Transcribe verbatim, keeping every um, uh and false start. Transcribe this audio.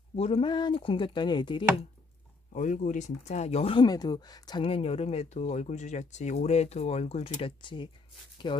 물을 많이 굶겼더니 애들이 얼굴이 진짜 여름에도, 작년 여름에도 얼굴 줄였지, 올해도 얼굴 줄였지. 이렇게.